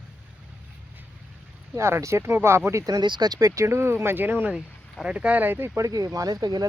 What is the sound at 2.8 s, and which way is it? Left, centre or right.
Speech, right.